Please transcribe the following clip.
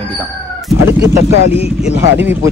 வேண்டிதான். அழுக்கு தக்காளி எல்லாம் அழுவி போச்சு.